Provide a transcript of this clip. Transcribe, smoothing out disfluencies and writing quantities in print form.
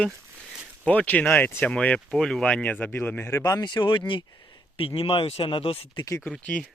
Починається моє полювання за білими грибами сьогодні. Піднімаюся на досить такі круті.